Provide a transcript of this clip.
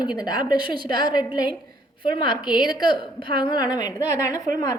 കാണിക്കുന്നുണ്ട്. ആ ബ്രഷ് വെച്ചിട്ട് ആ red line full mark, ഏതൊക്കെ ഭാഗങ്ങളാണോ വേണ്ടത് അതാണ് ഫുൾ മാർക്ക്.